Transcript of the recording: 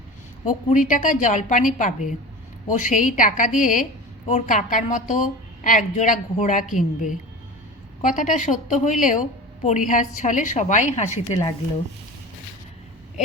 ও 20 টাকা জলপানি পাবে। ও সেই টাকা দিয়ে ওর কাকার মতো একজোড়া ঘোড়া কিনবে। কথাটা সত্য হইলেও পরিহাস ছলে সবাই হাসিতে লাগল।